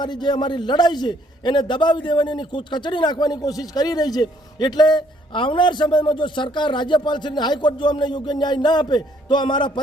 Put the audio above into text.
જે અમારી લડાઈ છે એને દબાવી દેવાની, એની કચડી નાખવાની કોશિશ કરી રહી છે. એટલે આવનાર સમયમાં જો સરકાર, રાજ્યપાલશ્રીને, હાઈકોર્ટ જો અમને યોગ્ય ન્યાય ના આપે તો અમારા